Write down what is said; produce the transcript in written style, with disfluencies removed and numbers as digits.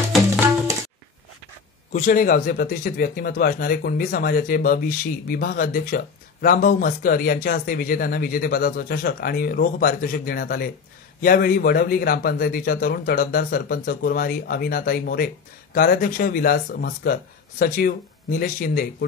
कुशेडे गावचे प्रतिष्ठित व्यक्तिमत्व असणारे कुणबी समाजाचे बबीशी विभाग अध्यक्ष रामभाऊ मस्कर यांच्या हस्ते विजेत्यांना विजेतेपदाचा चषक आणि रोख पारितोषिक देण्यात आले. यावेळी वडवली ग्रामपंचायतीच्या तरुण तडफदार सरपंच कुमारी अविनाताई मोरे, कार्याध्यक्ष विलास मस्कर, सचिव निलेश शिंदे.